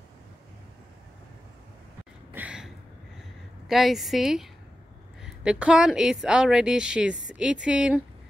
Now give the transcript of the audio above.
Guys, see, the corn is already, she's eating.